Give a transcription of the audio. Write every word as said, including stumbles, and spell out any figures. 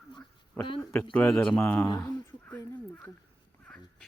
Bak Ben beddua ederim ha. Bunu çok beğenemedim.